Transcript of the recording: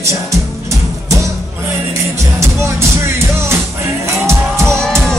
Montreal.